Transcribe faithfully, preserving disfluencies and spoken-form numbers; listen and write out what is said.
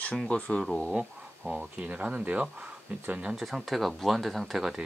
것으로 어, 기인을 하는데요. 일단 현재 상태가 무한대 상태가 되어.